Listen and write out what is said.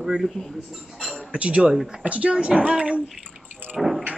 We're looking. Achi Joy. Achi Joy, say hi!